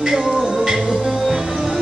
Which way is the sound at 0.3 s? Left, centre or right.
Centre.